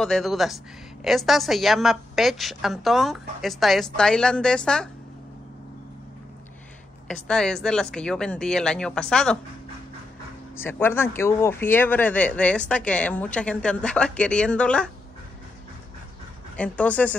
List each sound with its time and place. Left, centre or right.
0.0 s speech: centre
7.1 s speech: centre
10.5 s speech: centre
16.5 s speech: centre